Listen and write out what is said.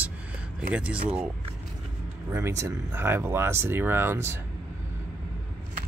I got these little Remington high velocity rounds.